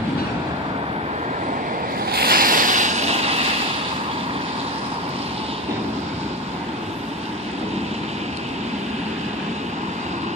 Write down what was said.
(no speech)